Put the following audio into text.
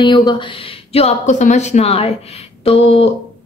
नहीं होगा जो आपको समझ ना आए। तो।